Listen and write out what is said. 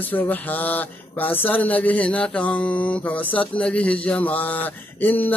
صبحا فأثرن به نقعا فوسطن به جمعا. إن.